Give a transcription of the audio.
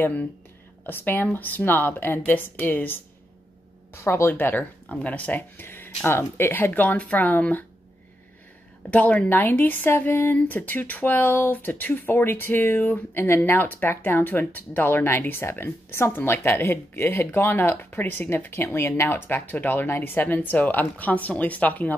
Am a Spam snob, and this is probably better, I'm going to say. It had gone from $1.97 to $2.12 to $2.42, and then now it's back down to $1.97, something like that. It had gone up pretty significantly, and now it's back to $1.97. So I'm constantly stocking up.